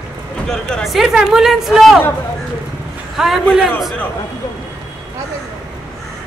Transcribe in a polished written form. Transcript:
सिर्फ एम्बुलेंस लो। हाँ एम्बुलेंस।